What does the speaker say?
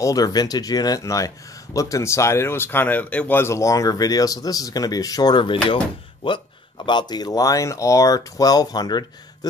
Older vintage unit, and I looked inside it. It was a longer video, so this is going to be a shorter video. About the LineR 1200.